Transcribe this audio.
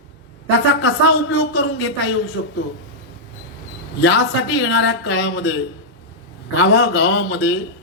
त्याचा कसा उपयोग करून घेता येऊ शकतो, यासाठी येणाऱ्या काळामध्ये गावागावामध्ये.